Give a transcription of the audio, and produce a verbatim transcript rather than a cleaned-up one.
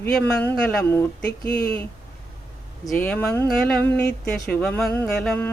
దివ్యమంగళమూర్తికి జయమంగళం నిత్య శుభమంగళం.